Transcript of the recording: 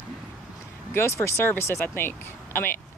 Goes for services, I think. I mean,